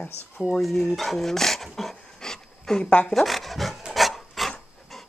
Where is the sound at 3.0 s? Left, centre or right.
Centre.